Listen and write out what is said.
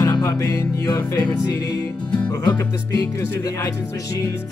Not pop in your favorite CD or hook up the speakers to the iTunes machines.